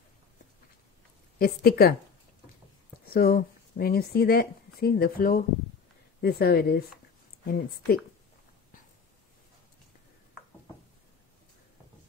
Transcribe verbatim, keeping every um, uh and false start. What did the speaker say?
It's thicker. So when you see that, see the flow, this is how it is, and it's thick.